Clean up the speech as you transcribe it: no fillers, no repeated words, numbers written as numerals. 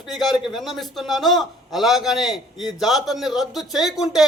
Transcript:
SP గారికి విన్నమిస్తున్నాను. అలాగనే ఈ జాతరని రద్దు చేయకుంటే.